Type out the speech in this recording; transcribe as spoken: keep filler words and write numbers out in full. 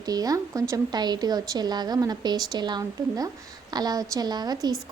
కొంచెం టైట్గా వచ్చేలాగా, మన పేస్ట్ ఎలా ఉంటుందో అలా వచ్చేలాగా తీసుకో.